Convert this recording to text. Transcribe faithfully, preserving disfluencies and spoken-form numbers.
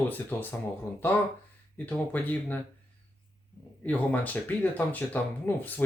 Того самого ґрунта і тому подібне. Його менше піде там, чи там, ну, свої.